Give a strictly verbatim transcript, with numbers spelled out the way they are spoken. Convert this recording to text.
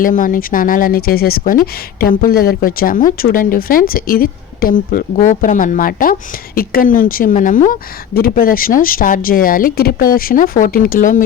Early morning స్నానాలన్నీ చేసేసుకొని temple దగ్గరికి వచ్చాము. చూడండి ఫ్రెండ్స్, ఇది టెంపుల్ గోపురం అన్నమాట. ఇక్కడ నుంచి మనము గిరి ప్రదక్షిణ స్టార్ట్ చేయాలి. గిరి ప్రదక్షిణ ఫోర్టీన్ కిలోమీటర్.